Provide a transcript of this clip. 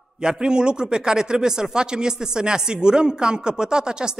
Iar primul lucru pe care trebuie să-l facem este să ne asigurăm că am căpătat această